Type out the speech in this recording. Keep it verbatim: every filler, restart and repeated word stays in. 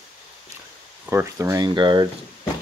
Of course, the rain guards.